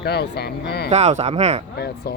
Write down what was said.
935 935 82